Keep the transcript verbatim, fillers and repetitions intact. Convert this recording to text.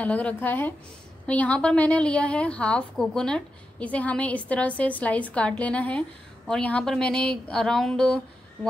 अलग रखा है। तो यहाँ पर मैंने लिया है हाफ कोकोनट, इसे हमें इस तरह से स्लाइस काट लेना है। और यहाँ पर मैंने अराउंड।